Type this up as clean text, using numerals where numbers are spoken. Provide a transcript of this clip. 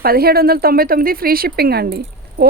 1799 free shipping అండి.